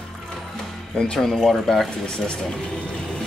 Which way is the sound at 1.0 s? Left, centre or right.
Centre.